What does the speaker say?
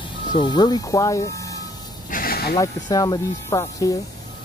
So really quiet. I like the sound of these props here.